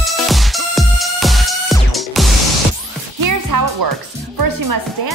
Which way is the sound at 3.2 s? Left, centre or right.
Right.